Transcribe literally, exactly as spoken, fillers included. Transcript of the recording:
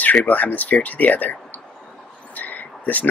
Cerebral hemisphere to the other. This